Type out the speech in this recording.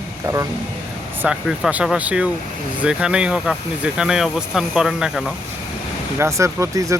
কারণ চাকরির পাশাপাশিও যেখানেই হোক, আপনি যেখানেই অবস্থান করেন না কেন, গাছের প্রতি যদি